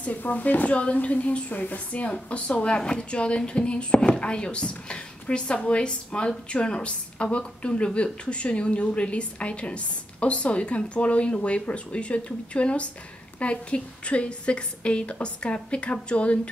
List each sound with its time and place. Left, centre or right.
0.0 s a woman's voice: left